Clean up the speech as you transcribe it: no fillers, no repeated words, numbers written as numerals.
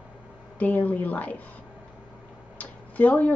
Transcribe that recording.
Daily life. Fill your